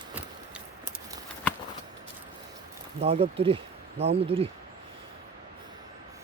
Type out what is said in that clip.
낙엽들이, 나무들이.